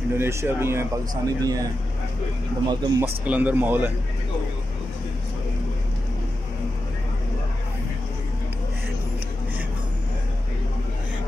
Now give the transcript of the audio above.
Indonesia भी हैं, पाकिस्तानी भी हैं। दमादम मस्त कलंदर माहौल है।